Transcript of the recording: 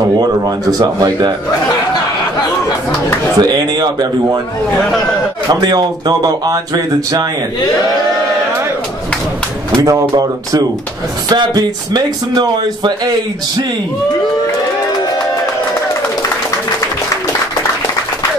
Water runs or something like that. So ante up, everyone. How many of y'all know about Andre the Giant? Yeah! We know about him too. Fat Beats, make some noise for AG.